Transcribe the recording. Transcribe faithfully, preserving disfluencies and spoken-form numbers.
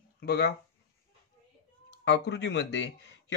बघा आकृतीमध्ये.